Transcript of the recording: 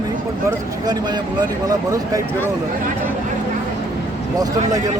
नाही, पण बरंच ठिकाणी माझ्या मुलांनी मला बरंच काही फिरवलं. बॉस्टनला गेलो.